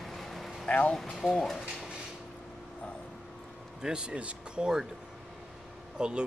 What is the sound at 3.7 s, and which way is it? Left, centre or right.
Speech, centre.